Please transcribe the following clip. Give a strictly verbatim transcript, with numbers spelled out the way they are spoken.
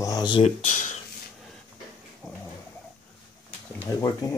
Closet. Uh, the light working?